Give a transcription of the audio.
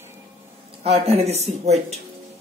আর টানে দিচ্ছি, ওয়েট।